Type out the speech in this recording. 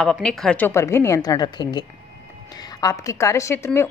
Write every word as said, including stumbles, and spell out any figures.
आप अपने खर्चों पर भी नियंत्रण रखेंगे। आपके कार्यक्षेत्र में।